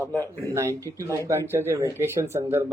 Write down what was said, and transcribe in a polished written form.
आपल्या 92 लोकांच्या जे वेकेशन संदर्भात.